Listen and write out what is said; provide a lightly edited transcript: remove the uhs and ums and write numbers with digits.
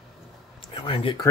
Go ahead and get